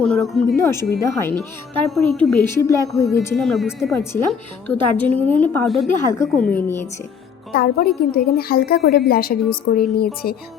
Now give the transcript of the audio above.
কোনো রকম কিন্তু অসুবিধা হয়নি। তারপরে একটু বেশি ব্ল্যাক হয়ে গিয়েছিলো, আমরা বুঝতে পারছিলাম, তো তার জন্য কিন্তু এখানে পাউডার দিয়ে হালকা কমিয়ে নিয়েছে। তারপরে কিন্তু এখানে হালকা করে ব্লাশার ইউজ করে নিয়েছে।